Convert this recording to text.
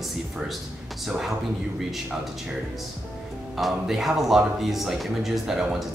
See first, so helping you reach out to charities. They have a lot of these like images that I want to